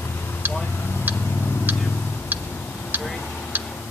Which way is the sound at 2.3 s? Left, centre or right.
Right.